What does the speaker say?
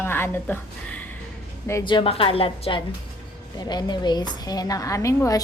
Ano to. Medyo makalat dyan. Pero anyways, ayan ang aming wash.